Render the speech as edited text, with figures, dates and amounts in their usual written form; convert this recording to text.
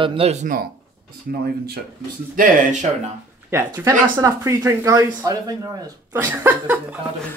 No, it's not. It's not even showing. Yeah, it's showing now. Yeah, do you think that's enough pre-drink, guys? I don't think there is. I don't think.